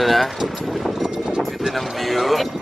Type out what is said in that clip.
Na. Ganda ng view.